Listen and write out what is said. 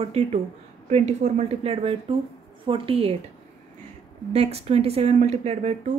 42, 24 multiplied by 2, 48. Next 27 multiplied by 2.